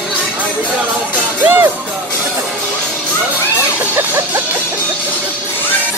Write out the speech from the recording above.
We got all sides.